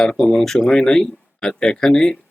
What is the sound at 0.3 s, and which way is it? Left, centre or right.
Speech, centre.